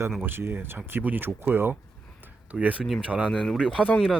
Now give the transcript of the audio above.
것이 참 기분이 좋고요. 또 예수님 전하는 우리 화성이라는.